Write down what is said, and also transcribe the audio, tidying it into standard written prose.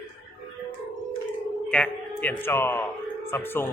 แกะเปลี่ยนจอซัมซุง